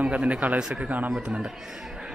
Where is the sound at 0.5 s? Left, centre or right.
Centre.